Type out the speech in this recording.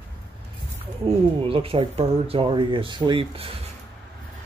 Ooh, looks like bird's already asleep.